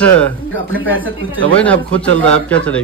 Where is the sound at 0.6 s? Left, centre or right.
Right.